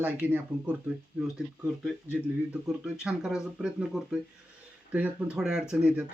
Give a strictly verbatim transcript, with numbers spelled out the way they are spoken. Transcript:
लायकीने आपण करतोय, व्यवस्थित करतोय, जिथले तिथं करतोय, छान करायचा प्रयत्न करतोय. त्याच्यात पण थोड्या अडचणी येतात.